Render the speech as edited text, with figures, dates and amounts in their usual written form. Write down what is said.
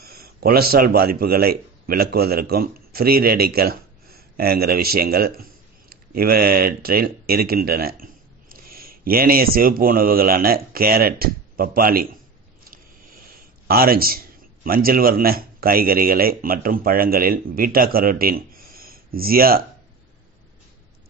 Cholesterol பாதிப்புகளை விளக்குவதற்கும் free radical என்கிற விஷயங்கள் இவற்றில் இருக்கின்றன. ஏனைய சிவப்பு உணவுகளான கேரட், பப்பாளி, ஆரஞ்சு, மஞ்சள் வர்ண காய்கறிகளை மற்றும் பழங்களில் பீட்டா கரோட்டின், ஜியா.